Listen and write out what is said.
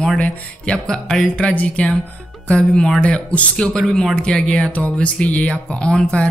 Mod है, ये आपका अल्ट्रा जीकैम का भी मॉड है, उसके ऊपर भी मॉड किया गया है। तो ऑब्वियसली ये आपका ऑन फायर।